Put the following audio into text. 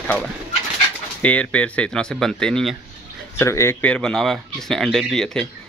हुआ है। पेड़ पेड़ से इतना से बनते नहीं है, सिर्फ एक पेड़ बना हुआ है जिसने अंडे भी दिए थे।